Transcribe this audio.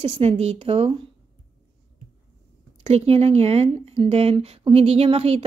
Is nandito. Click nyo lang yan. And then, kung hindi nyo makita,